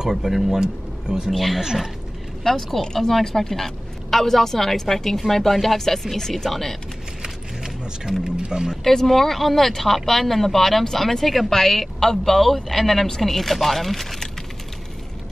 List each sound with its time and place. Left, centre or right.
0.0 s speech: centre
0.6 s speech: centre
1.3 s speech: centre
1.6 s speech: centre
2.4 s a woman's voice: centre
7.2 s a sound: centre
8.2 s speech: centre
8.8 s speech: centre